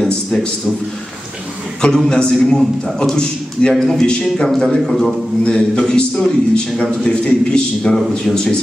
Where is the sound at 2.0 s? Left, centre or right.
Centre.